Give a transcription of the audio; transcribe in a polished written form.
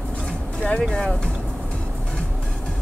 Just driving around.